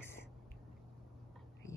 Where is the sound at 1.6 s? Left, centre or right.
Centre.